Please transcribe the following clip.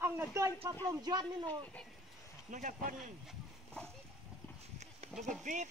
Ŏng nă dơnh pha plôm Yuan ni nô. Mă sa kon. Mă kơ bip.